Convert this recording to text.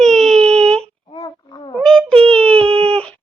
ನಿಧಿ.